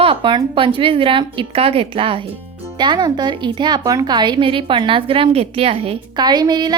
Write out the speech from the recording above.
आपण 25 ग्रॅम इतका घेतला आहे. त्यानंतर इथे आपण काळी मिरी 50 ग्रॅम घेतली आहे. काळी मिरीला